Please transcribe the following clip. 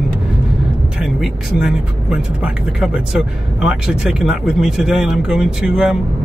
10 weeks, and then it went to the back of the cupboard. So I'm actually taking that with me today, and I'm going to